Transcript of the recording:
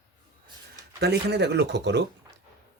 তাহলে এখানে দেখো, লক্ষ্য করো।